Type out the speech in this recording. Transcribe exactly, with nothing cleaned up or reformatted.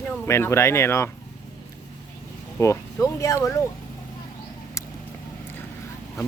แม่นผู้ใดแน่เนาะ โอ้ ถุงเดียวบ่ลูก